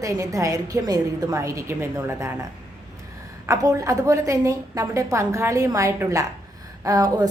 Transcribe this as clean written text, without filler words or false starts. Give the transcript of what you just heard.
തന്നെ ദൈർഘ്യമേറിയതുമായിരിക്കും എന്നുള്ളതാണ്. അപ്പോൾ അതുപോലെ തന്നെ നമ്മുടെ പങ്കാളിയുമായിട്ടുള്ള